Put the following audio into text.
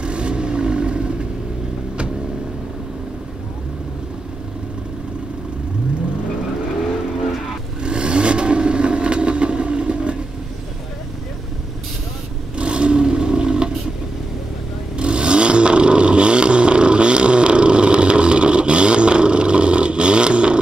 (no speech)